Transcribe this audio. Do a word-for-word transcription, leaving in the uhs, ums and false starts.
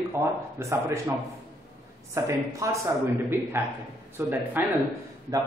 Or the separation of certain parts are going to be happen. So that final, the